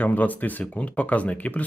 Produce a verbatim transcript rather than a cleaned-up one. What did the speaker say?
двадцяти секунд показники.